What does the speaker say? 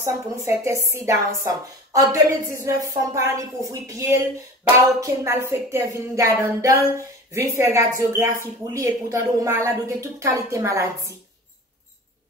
Ansanm pou nou fè tès sida ansanm. An 2019, fanm pa annik ouvri pye l, ba okenn malfektè vin gad anndan l, vin fè radyografi pou li, epi w tande w malad, ou gen tout kalite maladi.